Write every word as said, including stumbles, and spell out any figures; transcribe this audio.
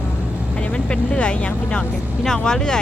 อันนี้มันเป็นเรืออหย่างพี่น้องจ้ะพี่น้องว่าเรือ